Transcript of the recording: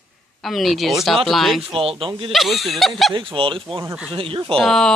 I'm gonna need you to stop lying. It's not the pig's fault. Don't get it twisted. It ain't the pig's fault. It's 100% your fault. Oh.